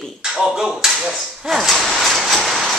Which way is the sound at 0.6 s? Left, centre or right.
Centre.